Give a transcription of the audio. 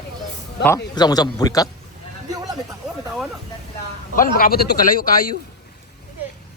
Ha? Gusto mo sa burikat? Hindi, wala. May tawa na. Paano makabot ito kalayo kayo?